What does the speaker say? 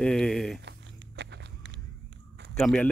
Cambiarle.